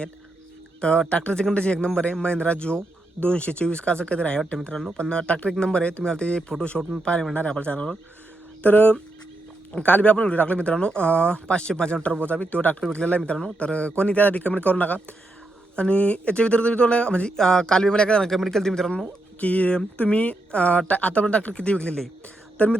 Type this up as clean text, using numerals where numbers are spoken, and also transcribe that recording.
तर ट्रॅक्टरची कंडिशन एक नंबर आहे. महिंद्रा जिओ 224 का असं कधी आहे वाटतं मित्रांनो, पण ट्रॅक्टर एक नंबर आहे. तुम्हाला ते फोटो शूटून पाहायला मिळणार आहे आपल्या चॅनलवर. तर काल बी आपण व्हिडिओ टाकला मित्रांनो, 555 टर्बोचा बी तो ट्रॅक्टर विकलेला आहे मित्रांनो. तर कोणी त्यासाठी कमेंट करू नका. आणि याच्या व्यतिरिक्त मी तुम्हाला म्हणजे काल बी मला एका कमेंट केली होती मित्रांनो की तुम्ही आतापर्यंत ट्रॅक्टर किती विकलेले आहे? तर मी.